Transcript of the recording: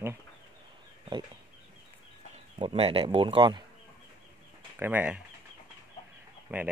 Đấy. Một mẹ đẻ 4 con. Cái mẹ đẻ.